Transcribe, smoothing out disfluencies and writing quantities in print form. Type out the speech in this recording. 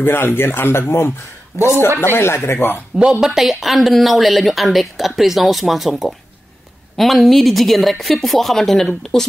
Tribunal ngeen ànd ak moom. Boobu ba tey Damay laaj rek, waaw. Boobu ba tey ànd nawle la ñu ànd ak président Ousmane Sonko. Man mii di jigéen rek, fépp foo xamante ne.